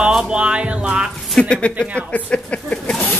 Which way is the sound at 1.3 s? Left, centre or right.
Centre.